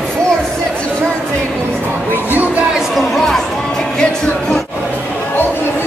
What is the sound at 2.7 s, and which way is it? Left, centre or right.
Speech, centre.